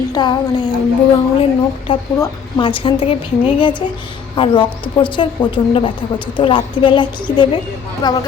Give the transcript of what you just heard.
মানে বুড়ো আঙুলের নখটা পুরো মাঝখান থেকে ভেঙে গেছে আর রক্ত পড়ছে আর প্রচণ্ড ব্যথা করছে। তো রাত্রিবেলা কী দেবে? বাবার।